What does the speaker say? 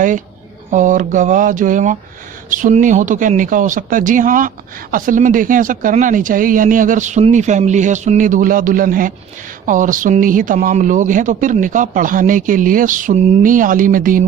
और गवाह जो है वहाँ सुन्नी हो तो क्या निकाह हो सकता है? जी हाँ, असल में देखें ऐसा करना नहीं चाहिए। यानी अगर सुन्नी फैमिली है, सुन्नी दूल्हा दुल्हन है और सुन्नी ही तमाम लोग हैं, तो फिर निकाह पढ़ाने के लिए सुन्नी आलिम दीन।